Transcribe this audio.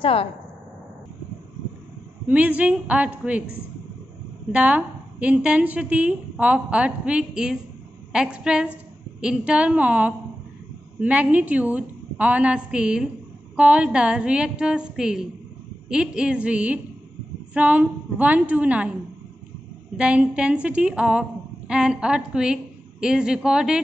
Start. Measuring earthquakes. The intensity of earthquake is expressed in terms of magnitude on a scale called the Richter scale. It is read from 1 to 9. The intensity of an earthquake is recorded.